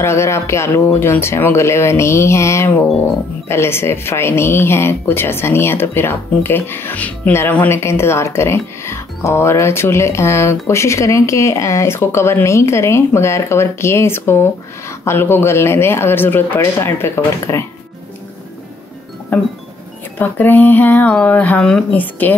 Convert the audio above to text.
और अगर आपके आलू जो हैं वो गले हुए नहीं हैं, वो पहले से फ्राई नहीं है, कुछ ऐसा नहीं है, तो फिर आप उनके नरम होने का इंतज़ार करें और चूल्हे कोशिश करें कि इसको कवर नहीं करें, बगैर कवर किए इसको आलू को गलने दें। अगर ज़रूरत पड़े तो एंड पे कवर करें। अब ये पक रहे हैं और हम इसके